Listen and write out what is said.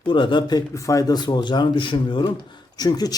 Burada pek bir faydası olacağını düşünmüyorum. Çünkü